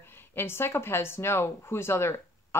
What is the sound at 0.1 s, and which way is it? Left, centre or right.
Speech, left.